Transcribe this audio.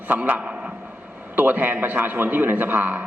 สำหรับ ตัวแทนประชาชนที่อยู่ในสภา